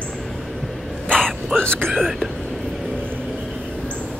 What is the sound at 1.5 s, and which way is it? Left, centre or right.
Speech, centre.